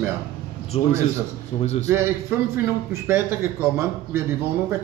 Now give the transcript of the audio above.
Mehr. So ist es. So ist es. Wäre ich 5 Minuten später gekommen, wäre die Wohnung weg.